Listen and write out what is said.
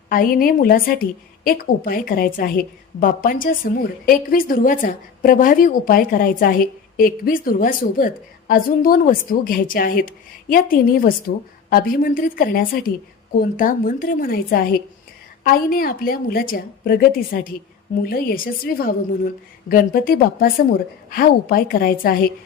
आईने मुलासाठी एक उपाय करायचा आहे. बाप्पांच्या समोर 21 दुर्वाचा प्रभावी उपाय करायचा आहे. 21 दुर्वासोबत अजून 2 वस्तू घ्यायच्या आहेत. या तिन्ही वस्तू अभिमंत्रित करण्यासाठी कोणता मंत्र म्हणायचा आहे? आईने आपल्या मुलाच्या प्रगतीसाठी, मुलं यशस्वी व्हावं म्हणून गणपती बाप्पासमोर हा उपाय करायचा आहे.